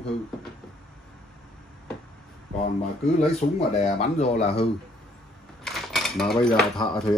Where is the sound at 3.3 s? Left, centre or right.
Left.